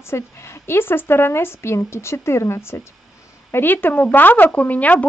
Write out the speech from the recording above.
И со стороны спинки 14. Ритм убавок у меня